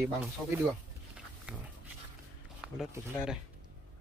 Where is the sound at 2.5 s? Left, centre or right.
Centre.